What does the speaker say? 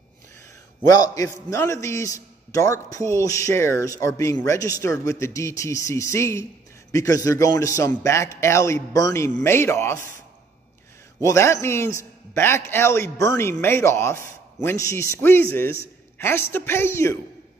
Well, if none of these dark pool shares are being registered with the DTCC because they're going to some back alley Bernie Madoff, well, that means back alley Bernie Madoff, when she squeezes, has to pay you.